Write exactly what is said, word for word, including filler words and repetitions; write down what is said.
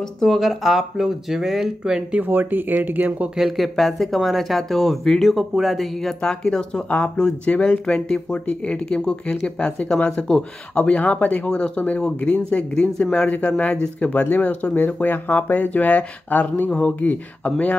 दोस्तों अगर आप लोग jewel twenty forty eight game को खेल के पैसे कमाना चाहते हो, वीडियो को पूरा देखिएगा ताकि दोस्तों आप लोग jewel twenty forty eight game को खेल के पैसे कमा सको। अब यहाँ पर देखोगे दोस्तों मेरे को ग्रीन से ग्रीन से मर्ज करना है, जिसके बदले में दोस्तों मेरे को यहाँ पे जो है अर्निंग होगी। अब मैं।